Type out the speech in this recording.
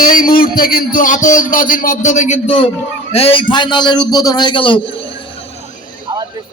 এই মুহূর্তে কিন্তু আতশবাজির মাধ্যমে কিন্তু এই ফাইনালের উদ্বোধন হয়ে গেল।